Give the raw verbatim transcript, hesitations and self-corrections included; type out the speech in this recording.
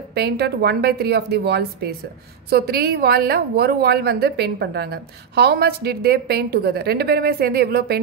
Painted one by three of the wall space. So three வாலில் ஒரு வால் வந்து paint பண்ணுறாங்க. How much did they paint together? ரெண்டு பேருமே சேர்ந்து எவ்வளோ பெயிண்ட்?